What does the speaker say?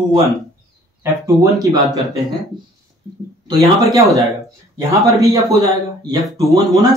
F21 की बात करते हैं तो यहां पर क्या हो जाएगा, यहां पर भी F हो जाएगा, F21 होना।